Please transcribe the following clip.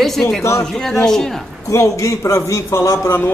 Essa tecnologia é da China. Com alguém para vir falar para nós.